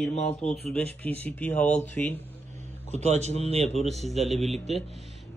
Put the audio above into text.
2635 PCP Haval Twin kutu açılımını yapıyoruz sizlerle birlikte.